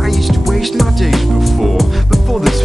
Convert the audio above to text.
I used to waste my days before this.